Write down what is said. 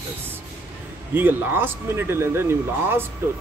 ಈಗ ಲಾಸ್ಟ್ ಮಿನಿಟಲ್ಲಿ ಅಂದರೆ ನೀವು ಲಾಸ್ಟ್.